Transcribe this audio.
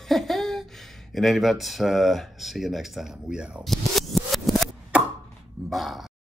In any event, see you next time. We out. Bye.